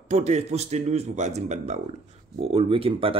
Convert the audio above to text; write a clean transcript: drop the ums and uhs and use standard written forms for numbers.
Pote, poste 12 pou pa di m pa t ba ou l. Bon, olye ke m pataje.